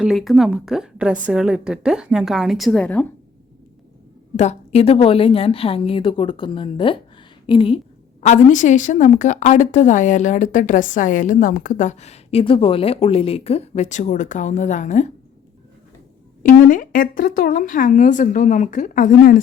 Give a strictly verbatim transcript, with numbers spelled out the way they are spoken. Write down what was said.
ലേക്ക് നമുക്ക് ഡ്രസ്സുകൾ ഇട്ടിട്ട് ഞാൻ കാണിച്ചു തരാം. ദാ ഇതുപോലെ ഞാൻ ഹാങ് ചെയ്ത് കൊടുക്കുന്നുണ്ട്. ഇനി അതിനുശേഷം നമുക്ക് അടുത്തതായാലും അടുത്ത ഡ്രസ്സായാലും നമുക്ക് ദാ ഇതുപോലെ ഉള്ളിലേക്ക് വെച്ച് കൊടുക്കാവുന്നതാണ്. ഇങ്ങനെ എത്രത്തോളം ഹാങ്ങേഴ്സ് ഉണ്ടോ നമുക്ക് അതിനനുസരിച്ച്.